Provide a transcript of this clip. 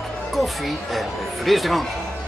Koffie en frisdrank.